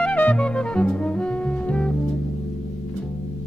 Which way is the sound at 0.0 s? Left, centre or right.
Left.